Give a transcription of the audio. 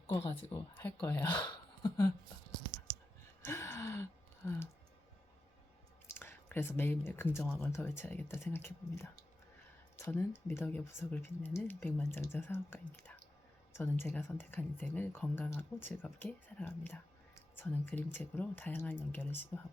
바꿔가지고 할 거예요. 그래서 매일매일 긍정확언을 더 외쳐야겠다 생각해봅니다. 저는 미덕의 보석을 빛내는 백만장자 사업가입니다. 저는 제가 선택한 인생을 건강하고 즐겁게 살아갑니다. 저는 그림책으로 다양한 연결을 시도하고.